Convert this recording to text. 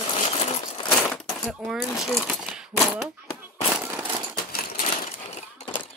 The orange is Willow.